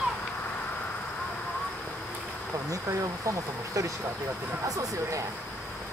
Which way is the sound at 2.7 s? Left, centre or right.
Right.